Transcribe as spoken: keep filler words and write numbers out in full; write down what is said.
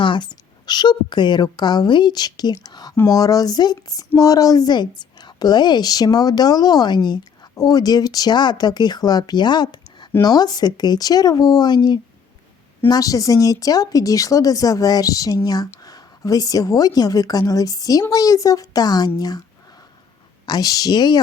Нас шубки, рукавички, морозець, морозець, плещемо в долоні. У дівчаток і хлоп'ят носики червоні. Наше заняття підійшло до завершення. Ви сьогодні виконали всі мої завдання. А ще я